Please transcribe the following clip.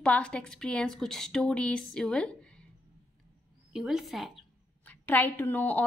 Past experience, कुछ stories you will share. Try to know.